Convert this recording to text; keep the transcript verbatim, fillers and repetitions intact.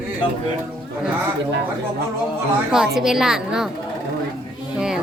ต้องขึ้น มันบ่พอลงพอหลาย พอสิบเอ็ดล้านเนาะ แม่น